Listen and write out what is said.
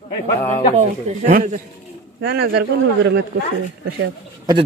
জানাজার কোন হুজুর মেত করছে। আচ্ছা।